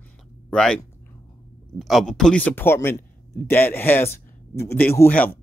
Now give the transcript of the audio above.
Right? A police department that has, who have